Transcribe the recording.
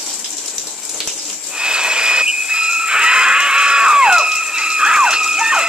(no speech)